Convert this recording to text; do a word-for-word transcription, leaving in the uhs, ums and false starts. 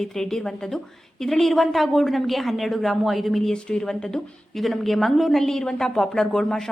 Thread ಇರುವಂಥದ್ದು. ಇದರಲ್ಲಿ ಇರುವಂತಹ ಗೋಲ್ಡ್ ನಮಗೆ ಹನ್ನೆರಡು ಗ್ರಾಮು ಐದು ಮಿಲಿಯಷ್ಟು ಇರುವಂಥದ್ದು. ಇದು ನಮಗೆ ಮಂಗಳೂರಿನಲ್ಲಿ ಇರುವಂತಹ popular gold mart.